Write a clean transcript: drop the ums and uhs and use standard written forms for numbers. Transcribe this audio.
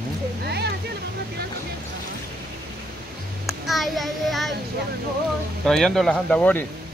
A ellas así le vamos a tirar también. Ay, ay, ay, ay. Trayendo las anda Boris.